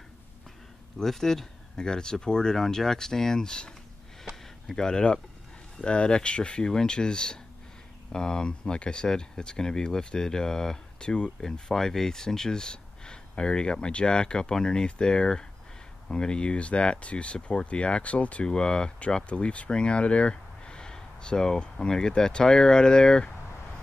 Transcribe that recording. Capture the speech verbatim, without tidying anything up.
Lifted. I got it supported on jack stands. I got it up that extra few inches. Um, like I said, it's gonna be lifted uh, two and five eighths inches. I already got my jack up underneath there. I'm gonna use that to support the axle to uh, drop the leaf spring out of there. So I'm gonna get that tire out of there.